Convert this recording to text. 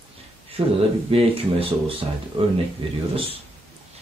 Şurada da bir B kümesi olsaydı, örnek veriyoruz.